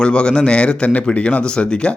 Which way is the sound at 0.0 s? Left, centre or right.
Centre.